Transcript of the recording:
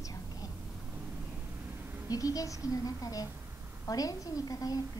情景。雪景色の中でオレンジに輝く。